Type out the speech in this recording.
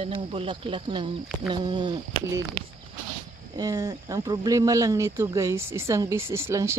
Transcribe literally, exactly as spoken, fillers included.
Ng bulaklak ng ng lettuce. Eh, ang problema lang nito guys, isang beses lang siya.